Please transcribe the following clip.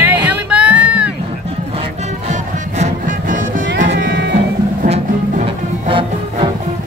Hey, Ellie Moon!